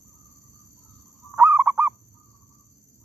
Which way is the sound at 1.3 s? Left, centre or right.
Right.